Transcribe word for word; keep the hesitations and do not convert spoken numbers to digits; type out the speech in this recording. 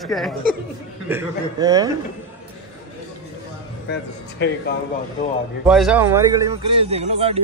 भाई साहब हमारी गली में क्रेज देख लो गाड़ी।